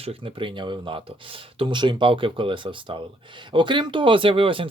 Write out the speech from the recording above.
Що їх не прийняли в НАТО, тому що їм палки в колеса вставили. Окрім того, з'явилася